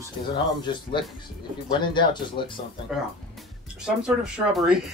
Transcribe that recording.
Kids at home, just lick. If you, when in doubt, just lick something. Yeah. Some sort of shrubbery.